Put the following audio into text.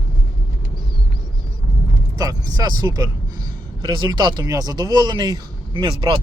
Так, все супер. Результатом я задоволений. Ми з братом.